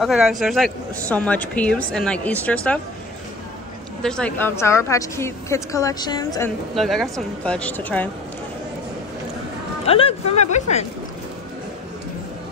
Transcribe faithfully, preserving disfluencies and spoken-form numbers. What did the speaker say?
Okay guys, there's like so much Peeves and like Easter stuff. There's like um Sour Patch Kids collections, and look, I got some fudge to try. Oh look, for my boyfriend.